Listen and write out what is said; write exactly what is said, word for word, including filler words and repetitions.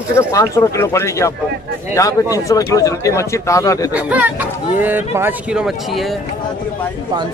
सिर्फ पाँच सौ रुपये किलो पड़ेगी आपको। यहाँ पे तीन सौ रुपये किलो चलती है मच्छी, ताज़ा देते हैं हम। ये पाँच किलो मच्छी है, पाँच।